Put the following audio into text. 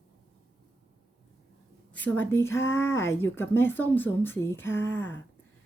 สวัสดีค่ะ อยู่กับแม่ส้มสมศรีค่ะ